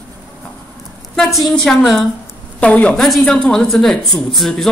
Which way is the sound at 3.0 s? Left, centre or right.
Centre.